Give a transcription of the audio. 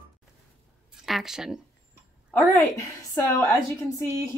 Action. All right, so as you can see,